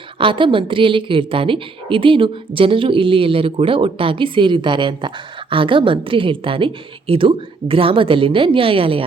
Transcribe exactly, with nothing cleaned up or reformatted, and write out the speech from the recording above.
ಆತ ಮಂತ್ರಿಯಲ್ಲಿ ಕೇಳ್ತಾನೆ, ಇದೇನು ಜನರು ಇಲ್ಲಿ ಎಲ್ಲರೂ ಕೂಡ ಒಟ್ಟಾಗಿ ಸೇರಿದ್ದಾರೆ ಅಂತ. ಆಗ ಮಂತ್ರಿ ಹೇಳ್ತಾನೆ, ಇದು ಗ್ರಾಮದಲ್ಲಿನ ನ್ಯಾಯಾಲಯ.